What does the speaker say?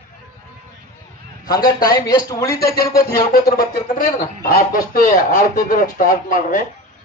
ಹಂಗ ಟೈಮ್ ಎಷ್ಟು ಉಳಿತೈತಿ ಅನ್ಕೋತ ಹೇಳ್ಕೋತ ಬರ್ತಿರ್ತೇನ್ರಿ ಇದನ್ನ. ಆ ಕುಸ್ತಿ ಆಡ್ತಿದ್ರೆ ಸ್ಟಾರ್ಟ್ ಮಾಡ್ರಿ.